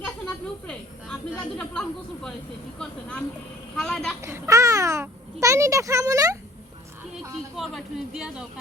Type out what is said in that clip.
গেছেন আপনি উপরে, আপনি যা দুটা প্লান গোসল করেছে কি করছেন? আমি খালায় ডাকতেছে। পানিটা খাবো না। কি কি করবা তুমি দিয়া যাও।